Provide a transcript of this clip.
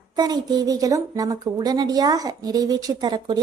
அத்தனை தேவைகளும் நமக்கு உடனடியாக நிறைவேற்றி தரக்கூடிய.